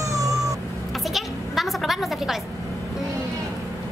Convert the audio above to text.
Así que vamos a probar los de frijoles.